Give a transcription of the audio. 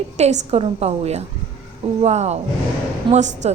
Taste करून पाहूया. Wow, मस्त.